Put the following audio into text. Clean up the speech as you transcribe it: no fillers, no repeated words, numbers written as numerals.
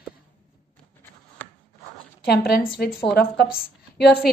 Temperance with Four of Cups. You are feeling